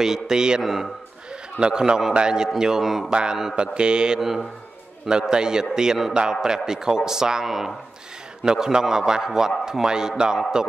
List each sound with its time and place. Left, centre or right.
0.0 s speech: centre
0.6 s a man's voice: centre
1.6 s a man's voice: centre
3.1 s mantra: centre
3.5 s speech: centre